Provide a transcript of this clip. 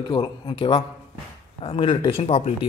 வரும். ஓகேவா? Medial retention பாப்ளிட்டியல்.